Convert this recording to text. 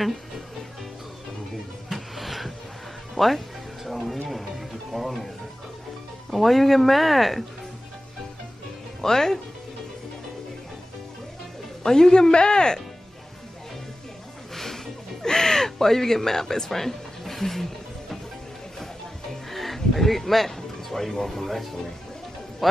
What? Tell me you keep calling me. Why you get mad? What? Why you get mad? Why you get mad, best friend? Why you get mad? That's why you won't come next to me.